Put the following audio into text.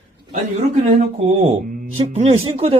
아니, 이렇게는 해놓고 분명히 싱크대.